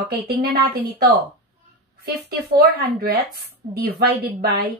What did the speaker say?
Okay, tingnan natin ito. 54 hundredths divided by